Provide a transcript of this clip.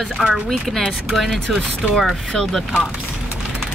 Our weakness going into a store filled with pops.